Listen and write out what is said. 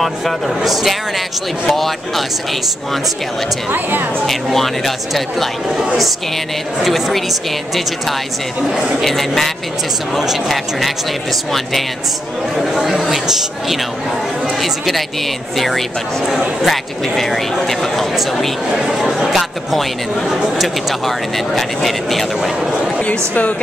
Feathers. Darren actually bought us a swan skeleton and wanted us to, like, scan it, do a 3D scan, digitize it, and then map it to some motion capture and actually have the swan dance, which, you know, is a good idea in theory, but practically very difficult. So we got the point and took it to heart and then kind of did it the other way. You spoke.